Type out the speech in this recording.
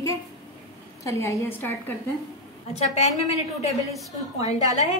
ठीक है, चलिए आइए स्टार्ट करते हैं। अच्छा, पैन में मैंने 2 table spoon oil डाला है।